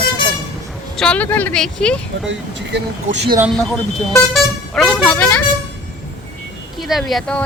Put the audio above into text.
চলো তাহলে দেখি। ওই চিকেন কষিয়ে রান্না করে বিচের মধ্যে। ওরকম হবে না কি দাবি এত?